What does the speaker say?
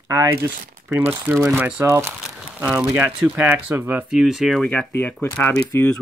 I just pretty much threw in myself. We got two packs of fuse here. We got the Quick Hobby fuse.